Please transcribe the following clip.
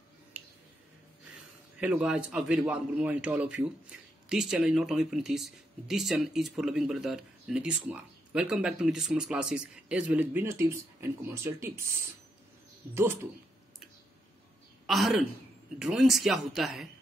Hello guys, a very warm good morning to all of you. This channel is not only for Nitish, this channel is for loving brother Nitish Kumar. Welcome back to Nitish Kumar's classes as well as business tips and commercial tips. दोस्तों, आहरण drawings क्या होता है?